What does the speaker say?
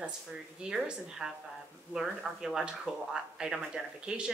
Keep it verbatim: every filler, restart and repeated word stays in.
Us for years and have um, learned archaeological item identification.